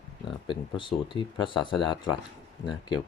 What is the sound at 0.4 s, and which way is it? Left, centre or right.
Speech, left.